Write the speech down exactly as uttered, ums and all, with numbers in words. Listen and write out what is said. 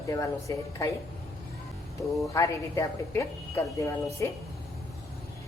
દેવાનું છે હરખાએ. તો સારી રીતે આપણે પેક કરી દેવાનું છે.